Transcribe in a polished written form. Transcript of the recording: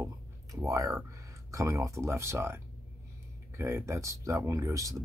wire coming off the left side. Okay, that one goes to the